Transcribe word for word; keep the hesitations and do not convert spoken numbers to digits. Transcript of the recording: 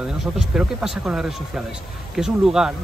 De nosotros, pero ¿qué pasa con las redes sociales? Que es un lugar.